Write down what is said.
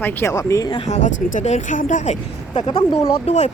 ฟเขียวแบบนี้นะคะ เราถึงจะเดินข้ามได้ แต่ก็ต้องดูรถด้วย